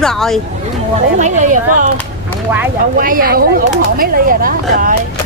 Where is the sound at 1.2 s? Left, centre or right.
Right.